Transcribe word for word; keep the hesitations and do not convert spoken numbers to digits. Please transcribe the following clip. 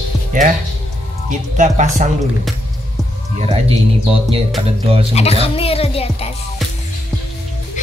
Ya, kita pasang dulu. Biar aja ini bautnya pada dol semua. Ada kamera di atas.